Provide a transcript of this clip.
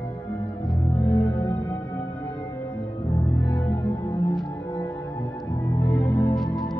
(no speech)